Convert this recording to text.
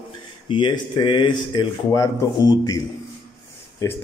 Y este es el cuarto útil.